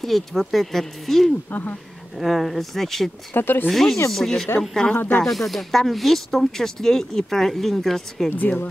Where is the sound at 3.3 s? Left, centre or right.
Left.